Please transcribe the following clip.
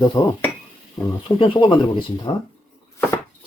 넣어서 송편 속을 만들어 보겠습니다.